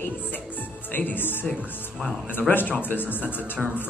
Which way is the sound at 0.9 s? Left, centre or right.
Left.